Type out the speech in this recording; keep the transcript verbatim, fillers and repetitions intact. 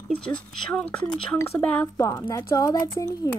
It's just chunks and chunks of bath bomb. That's all that's in here.